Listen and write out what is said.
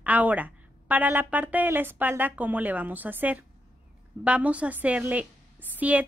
Ahora, para la parte de la espalda, ¿cómo le vamos a hacer? Vamos a hacerle 7